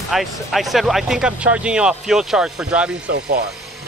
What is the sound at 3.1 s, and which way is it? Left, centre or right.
Speech, right.